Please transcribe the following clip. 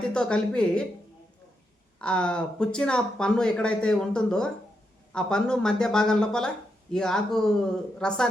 కలిపి ఆ పుచ్చిన పన్ను ఎక్కడైతే ఉంటుందో ఆ పన్ను మధ్య భాగం లోపల ఈ ఆకు రసాన్ని.